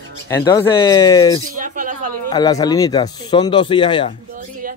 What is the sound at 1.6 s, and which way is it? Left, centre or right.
Speech, right.